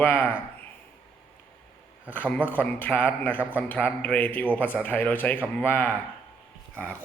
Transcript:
ว่า คำว่า contrast นะครับ contrast ratio ภาษาไทยเราใช้คำว่า